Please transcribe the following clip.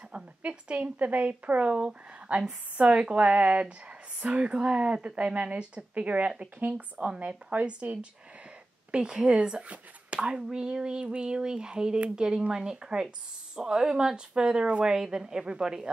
On the 15th of April. I'm so glad, so glad that they managed to figure out the kinks on their postage, because I really, really hated getting my KnitCrate so much further away than everybody